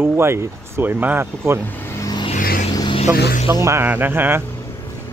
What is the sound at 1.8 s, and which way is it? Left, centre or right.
Vehicle, left.